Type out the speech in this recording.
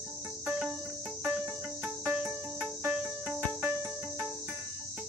(no speech)